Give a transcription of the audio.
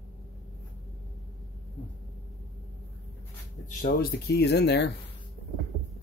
It shows the key is in there.